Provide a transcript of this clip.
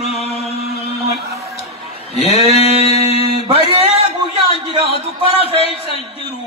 Baree guyyaan jira dukkana keessa jiru.